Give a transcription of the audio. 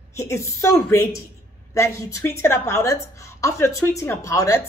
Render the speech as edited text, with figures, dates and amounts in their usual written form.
He is so ready that he tweeted about it. After tweeting about it,